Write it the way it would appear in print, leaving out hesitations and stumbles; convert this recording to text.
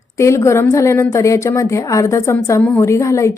तेल गरम झाल्यानंतर याच्यामध्ये अर्धा चमचा मोहरी घालायची.